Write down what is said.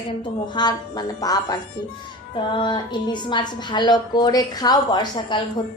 কিন্তু মহা মানে পাপ আর কি। তো ইলিশ মাছ ভালো করে খাও বর্ষাকাল।